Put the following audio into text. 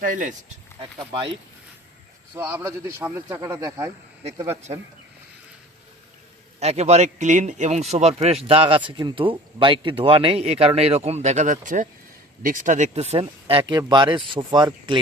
Stylist একটা bike. So আমরা যদি সামনের চাকাটা দেখাই, দেখতে পাচ্ছেন একেবারে ক্লিন এবং সুপার ফ্রেশ, দাগ আছে কিন্তু বাইকটি ধোয়া নেই, এই কারণে এরকম দেখা যাচ্ছে। ডিস্কটা দেখতেছেন একেবারে সুপার ক্লিন।